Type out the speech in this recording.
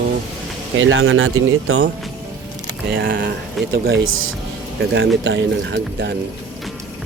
Kailangan natin ito. Kaya ito guys, gagamit tayo ng hagdan.